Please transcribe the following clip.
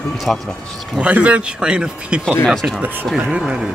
We talked about this. Just be Why is there a train of people coming this way?